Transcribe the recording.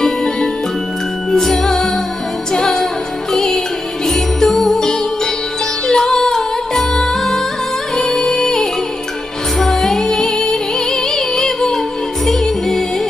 जा जा के ऋतु लौट आए, हाय रे वो दिन।